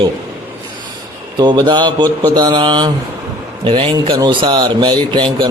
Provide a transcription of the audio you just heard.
તો બધા પોતપોતાના રેન્ક અનુસાર, મેરિટ રેન્ક.